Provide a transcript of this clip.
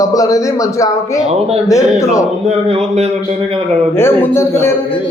డబ్బులు అనేది మంచిగా ఆమెకి నేర్పుతున్నావు. ముందు వెనక ఎవరు లేదంటేనే కదా. ఏ ముందెనక లేదనేది.